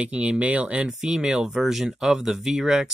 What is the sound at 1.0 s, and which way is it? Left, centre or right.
Speech, centre.